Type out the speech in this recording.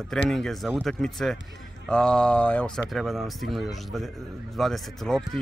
Treninge, za utakmice. Evo sad treba da nam stignu još 20 lopti.